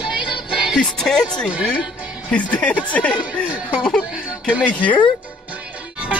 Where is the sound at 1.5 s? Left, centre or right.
Right.